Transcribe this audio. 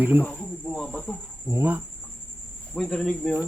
Mo. Gago, may bumabato. Oo nga. Boy, narinig mo yun?